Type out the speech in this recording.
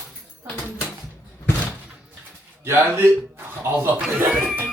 Tamam. Geldi. Allah.